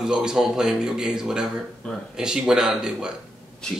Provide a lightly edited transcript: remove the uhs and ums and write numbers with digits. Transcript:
Was always home playing video games or whatever. Right. And she went out and did what? She